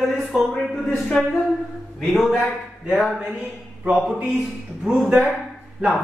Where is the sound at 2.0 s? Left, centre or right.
Centre.